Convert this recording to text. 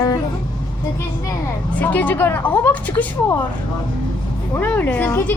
Sirkeci değil. Sirkeci Garden. Aha bak, çıkış var. O ne öyle ya? Sirkeci.